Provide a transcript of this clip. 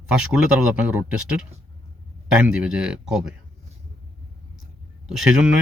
Pass করলে তারপর আপনাকে রোড টেস্টের টাইম দিবে যে কবে। তো সেজন্যই।